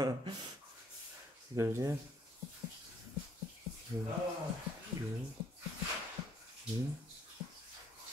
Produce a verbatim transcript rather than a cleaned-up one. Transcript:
이걸 이제 요, 요, 요.